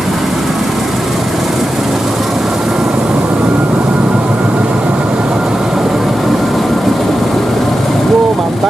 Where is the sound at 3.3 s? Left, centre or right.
Right.